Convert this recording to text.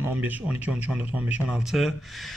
11, 12, 13, 14, 15, 16.